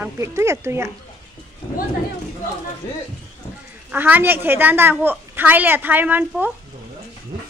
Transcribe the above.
Ang piak tui a tui a. A ha nek thei dan dan khu thai le a thai man pua.